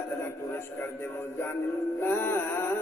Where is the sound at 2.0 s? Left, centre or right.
Left.